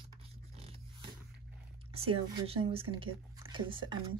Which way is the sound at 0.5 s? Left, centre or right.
Centre.